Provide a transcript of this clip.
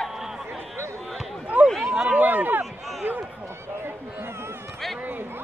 Oh, That away. Beautiful.